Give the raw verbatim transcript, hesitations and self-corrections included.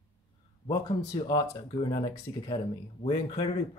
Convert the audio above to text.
Welcome to Art at Guru Nanak Sikh Academy. We're incredibly